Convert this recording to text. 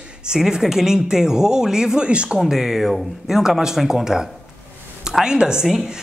Significa que ele enterrou o livro e escondeu, e nunca mais foi encontrado. Ainda assim,